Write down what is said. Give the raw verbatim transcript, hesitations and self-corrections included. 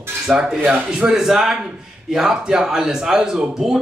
Sagte er, ich würde sagen, ihr habt ja alles, also Boot.